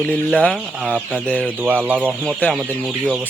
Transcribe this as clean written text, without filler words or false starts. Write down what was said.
আলহামদুলিল্লাহ, আপনাদের দোয়া আল্লাহর রহমতে আমাদের মুরগি অবস্থা।